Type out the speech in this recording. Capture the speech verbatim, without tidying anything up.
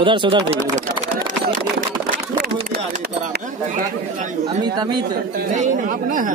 उधर से उधर देखिए, उधर। अमित अमित।